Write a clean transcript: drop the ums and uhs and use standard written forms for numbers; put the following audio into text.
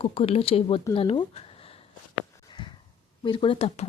కుక్కర్లో చేయబోతున్నాను. మీరు కూడా తప్పకుండా.